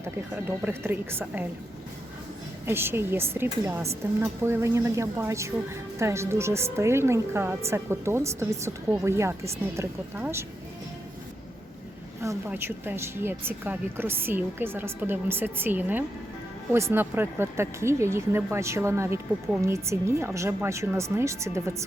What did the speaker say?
Таких добрих 3XL. А ще є сріблястим напиленням, я бачу, теж дуже стильненька. Це котон, 100% якісний трикотаж. Бачу, теж є цікаві кросівки. Зараз подивимося ціни. Ось, наприклад, такі, я їх не бачила навіть по повній ціні, а вже бачу на знижці.